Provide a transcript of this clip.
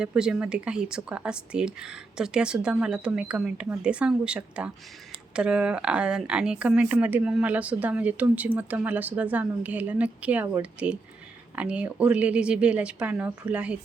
पूजेमध्ये काही चुका असतील तर त्यासुद्धा मला तुम्ही कमेंटमध्ये सांगू शकता. तर आणि कमेंटमध्ये मग मलासुद्धा म्हणजे तुमची मतं मलासुद्धा जाणून घ्यायला नक्की आवडतील. आणि उरलेली जी बेलाची पानं फुलं आहेत.